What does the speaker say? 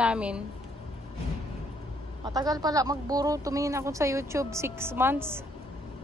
Namin. Matagal pala magburo. Tumingin ako sa YouTube, 6 months.